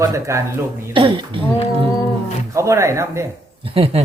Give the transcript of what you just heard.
ตการโลกนี้เลย โอ้ เขาบ่ได้นำเด้